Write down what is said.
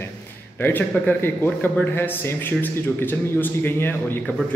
right side पर करके एक और कबर्ड है सेम शीट्स की जो किचन में यूज़ की गई हैं, और ये कबर्ड जो